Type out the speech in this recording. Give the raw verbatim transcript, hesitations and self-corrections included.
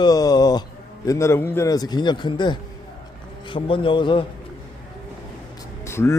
어, 옛날에 웅변에서 굉장히 큰데 한번 여기서 불.